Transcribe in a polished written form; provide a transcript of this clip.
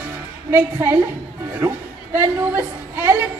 Men Krille, Ja, du? Hvad nu hvis alle